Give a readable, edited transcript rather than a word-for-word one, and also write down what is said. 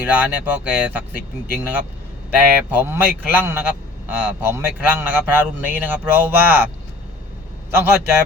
ลาเนี่ยเพราะแกศักดิ์สิทธิ์จริงๆนะครับ แต่ผมไม่คลั่งนะครับ ผมไม่คลั่งนะครับ พระรุ่นนี้นะครับ เพราะว่า ต้องเข้าใจ